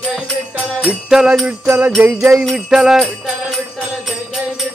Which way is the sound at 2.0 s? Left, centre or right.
Right.